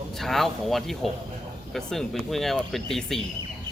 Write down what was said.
เช้าของวันที่ 6 ก็ซึ่งเป็นพูดง่ายๆว่าเป็นตี 4